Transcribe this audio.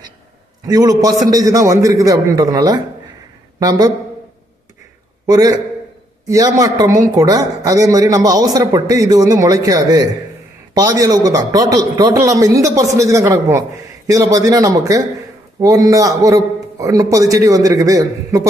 இவ்வளோ பர்சன்டேஜ் தான் வந்திருக்குது அப்படின்றதுனால நம்ம ஒரு ஏமாற்றமும் கூட. அதே மாதிரி நம்ம அவசரப்பட்டு இது வந்து முளைக்காது, பாதி அளவுக்கு தான் டோட்டல் நம்ம இந்த பர்சன்டேஜ் தான் கணக்கு போகணும். இதில் பார்த்தீங்கன்னா நமக்கு ஒரு 30 செடி வந்திருக்குது. 30.